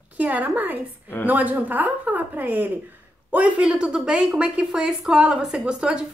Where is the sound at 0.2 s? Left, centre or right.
Right.